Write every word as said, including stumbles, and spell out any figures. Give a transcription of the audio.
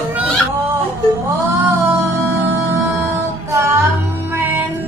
Oh, kamen.